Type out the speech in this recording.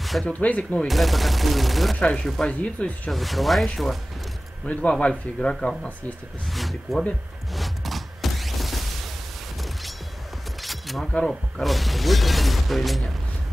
Кстати, вот Вейзик, ну, играет пока такую завершающую позицию, сейчас закрывающего. Ну и два в альфе игрока у нас есть, это Стив и Коби. Ну а коробку будет выходить кто или нет?